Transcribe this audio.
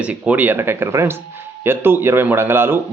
కోడి ఎర్రకక్కెర ఫ్రెండ్స్. ఎత్తు 23 అంగళాలు.